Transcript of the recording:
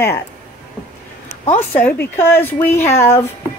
That. Also, because we have